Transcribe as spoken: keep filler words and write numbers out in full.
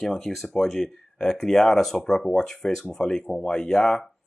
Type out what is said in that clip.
Aqui você pode é, criar a sua própria watch face, como falei, com a I A.